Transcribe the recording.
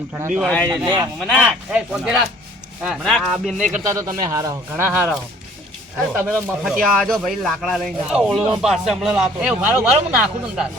ઠંડી વાળી. લે, મના. એ શાંતિ રાખ. હા, આ બેન નહીં કરતા તો તમે હારા હો, ઘણા હારા હો. અરે તમે તો મફતિયા આજો ભાઈ, લાકડા લઈને આવો. ઓળવા પાસે હમણાં લાતો. એ ઉભા રહો, ઉભા રહો, હું નાખું તમ તાર.